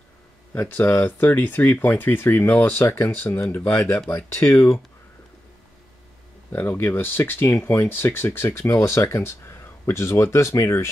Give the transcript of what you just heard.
That's 33.33 milliseconds, and then divide that by 2. That'll give us 16.666 milliseconds, which is what this meter is